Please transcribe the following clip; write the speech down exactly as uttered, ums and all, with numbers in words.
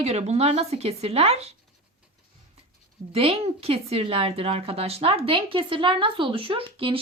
Göre bunlar nasıl kesirler? Denk kesirlerdir arkadaşlar. Denk kesirler nasıl oluşur? Geniş.